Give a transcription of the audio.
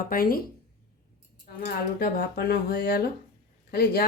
ভাপাইনি। আমার আলুটা ভাপানো হয়ে গেল। খালি যা।